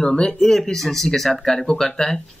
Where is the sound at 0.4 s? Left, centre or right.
Centre.